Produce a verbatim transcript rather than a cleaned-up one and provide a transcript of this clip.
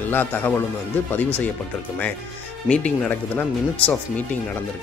எல்லா தகவலும் வந்து பதிவு செய்யப்பட்டிருக்குமே. மீட்டிங் நடக்குதுன்னா minutes of meeting நடந்திருக்கு.